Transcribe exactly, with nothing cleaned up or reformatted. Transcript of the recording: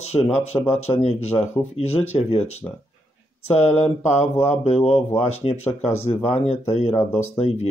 Otrzyma przebaczenie grzechów i życie wieczne. Celem Pawła było właśnie przekazywanie tej radosnej wieści.